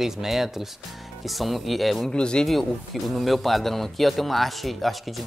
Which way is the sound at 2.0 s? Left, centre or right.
Centre.